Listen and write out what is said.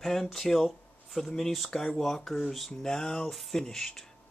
Pan tilt for the Mini Skywalker is now finished.